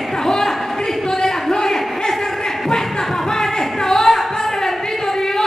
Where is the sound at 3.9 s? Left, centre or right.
Centre.